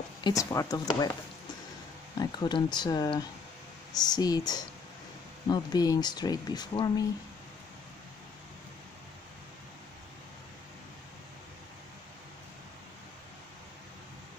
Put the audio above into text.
It's part of the web. I couldn't see it not being straight before me.